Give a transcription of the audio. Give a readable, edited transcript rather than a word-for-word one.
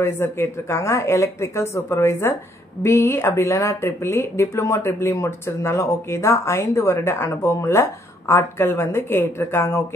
கேட்டிருக்காங்க. Electrical supervisor BE அப்படி இல்லைன்னா triple E, diploma triple E முடிச்சிருந்தாலும் okay தான். 5 வருட அனுபவம் உள்ள ஆட்கள் வந்து கேட்டிருக்காங்க. ஓகே.